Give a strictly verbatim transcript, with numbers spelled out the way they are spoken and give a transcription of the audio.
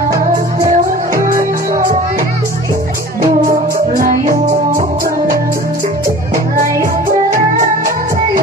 Layu.